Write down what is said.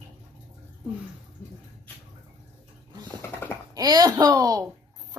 Ew.